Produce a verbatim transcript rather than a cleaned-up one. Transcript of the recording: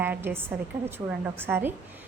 Add చేస్తుంది ఇక్కడ చూడండి ఒకసారి.